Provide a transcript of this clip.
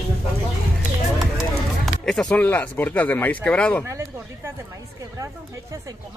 Estas son las gorditas de maíz quebrado. Tradicionales gorditas de maíz quebrado, hechas en comal.